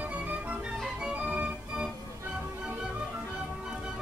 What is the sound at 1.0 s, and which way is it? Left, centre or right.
Organ, centre.